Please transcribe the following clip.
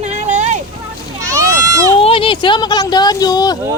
โอ้ยนี่เสือมันกำลังเดินอยู่